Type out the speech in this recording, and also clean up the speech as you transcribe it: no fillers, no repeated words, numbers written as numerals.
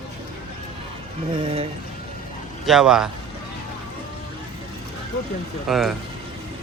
Jawa.